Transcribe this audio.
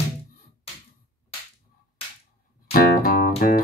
(no speech)